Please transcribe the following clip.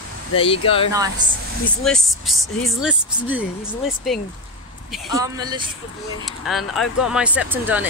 There you go. Nice. He's lisping. I'm a lisper boy. And I've got my septum done.